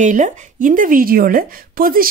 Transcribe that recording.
இந்த வீடியோவில் பொசிஷன்.